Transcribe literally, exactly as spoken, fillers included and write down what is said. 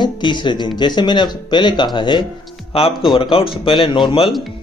तीसरे दिन जैसे मैंने आपसे पहले कहा है, आपके वर्कआउट से पहले नॉर्मल।